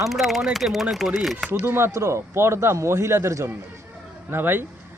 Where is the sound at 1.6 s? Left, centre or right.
Right.